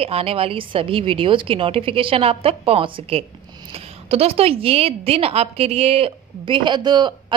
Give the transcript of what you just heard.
आने वाली सभी वीडियोज की नोटिफिकेशन आप तक पहुंच सके। तो दोस्तों, ये दिन आपके लिए बेहद